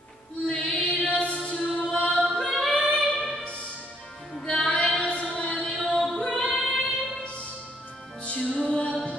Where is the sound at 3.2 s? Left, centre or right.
Centre.